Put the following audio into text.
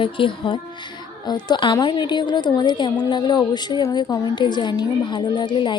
কি হয়। তো আমার ভিডিওগুলো তোমাদের কেমন লাগলো অবশ্যই আমাকে কমেন্টে জানিও, ভালো লাগলে লাইক।